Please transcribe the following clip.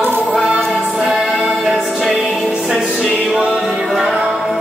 How this land has changed since she was around.